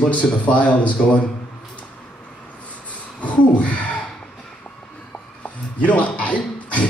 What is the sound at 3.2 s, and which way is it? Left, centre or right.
Beatboxing, left.